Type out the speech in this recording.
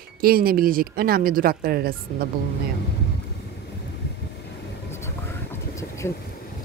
Gelinebilecek önemli duraklar arasında bulunuyor. Atatürk'ün.